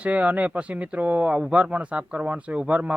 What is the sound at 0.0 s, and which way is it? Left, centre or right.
Speech, right.